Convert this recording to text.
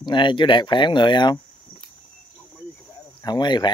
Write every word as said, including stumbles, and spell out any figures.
Này chú Đạt khỏe không người không? Không có gì khỏe.